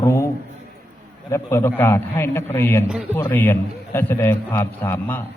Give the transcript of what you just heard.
รู้ และเปิดโอกาสให้นักเรียนผู้เรียนได้แสดงความสามารถ